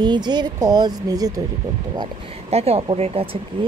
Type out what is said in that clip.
নিজের কজ নিজে তৈরি করতে পারে, তাকে অপরের কাছে গিয়ে।